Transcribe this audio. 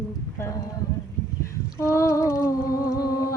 পাই। ও।